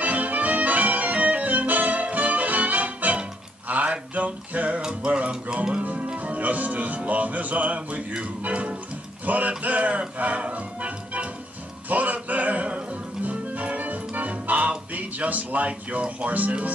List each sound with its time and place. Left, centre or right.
0.0 s music: right
3.6 s a sound: right
4.8 s music: right
5.8 s speech: right
7.1 s music: right
9.2 s music: right
15.0 s speech: right